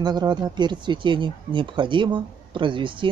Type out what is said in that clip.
Винограда перед цветением необходимо произвести.